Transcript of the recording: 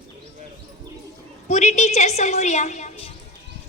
Puri teacher समोर या.